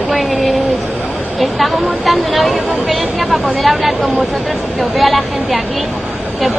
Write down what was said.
Pues estamos montando una videoconferencia para poder hablar con vosotros y que os vea la gente aquí. Que